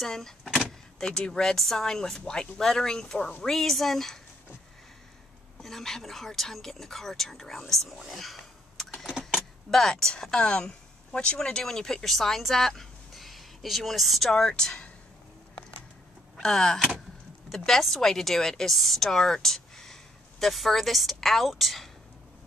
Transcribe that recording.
They do red sign with white lettering for a reason. And I'm having a hard time getting the car turned around this morning. But what you want to do when you put your signs up is you want to start, the best way to do it is start the furthest out.